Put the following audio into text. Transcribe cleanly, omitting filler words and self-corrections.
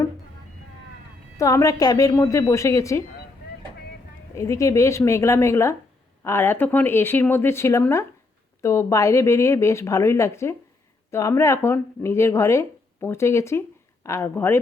তো আমরা ক্যাবের মধ্যে বসে গেছি। এদিকে বেশ মেঘলা মেঘলা, আর এতক্ষণ এসির মধ্যে ছিলাম না, তো বাইরে বেরিয়ে বেশ ভালোই লাগছে। তো আমরা এখন নিজের ঘরে পৌঁছে গেছি, আর ঘরে।